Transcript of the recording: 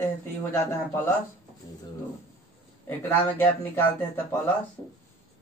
हैं तो ये हो जाता है +2। एकरा में गैप निकालते हैं तो प्लस।